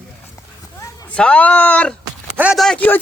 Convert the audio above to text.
Sir. হ্যাঁ দয়া, কি হয়েছে?